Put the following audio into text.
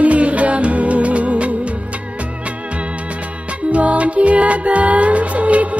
D'amour. Want jij bent niet